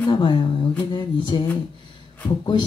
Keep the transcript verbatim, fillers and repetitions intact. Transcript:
봐요. 여기는 이제 벚꽃이.